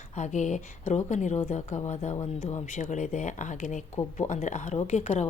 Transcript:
ಹಾಗೆಯೇ ರೋಗ ನಿರೋಧಕವಾದ ಒಂದು ಅಂಶಗಳಿದೆ. ಹಾಗೆಯೇ ಕೊಬ್ಬು ಅಂದರೆ ಆರೋಗ್ಯಕರ.